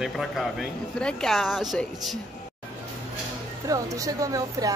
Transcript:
Vem pra cá, vem. Vem pra cá, gente. Pronto, chegou meu prato.